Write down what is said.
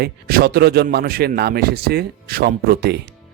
17 জন মানুষের নাম এসেছে সম্প্রতি।